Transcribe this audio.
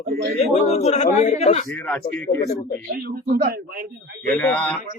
जी राजकीय केस होती गेल्या.